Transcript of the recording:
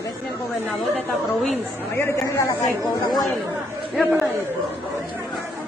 Ver si el gobernador de esta provincia se conduele.